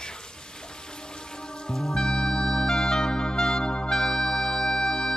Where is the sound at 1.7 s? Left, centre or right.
Centre.